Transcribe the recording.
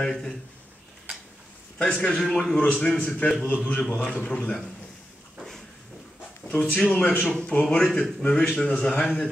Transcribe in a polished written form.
Та й, скажімо, і в рослинниці теж було дуже багато проблем. То в цілому, якщо поговорити, ми вийшли на загальне.